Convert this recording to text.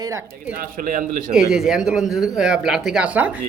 আসলে আন্দোলন। এই যে আন্দোলন ব্লাড থেকে আসা।